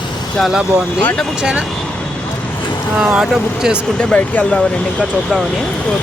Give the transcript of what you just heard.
చాలా బాగుంది. Auto book చేయనా? ఆటో బుక్ చేసుకుంటే బయటికి వెళ్దామనండి, ఇంకా చూద్దామని.